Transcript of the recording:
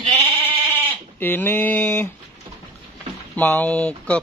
Ini mau ke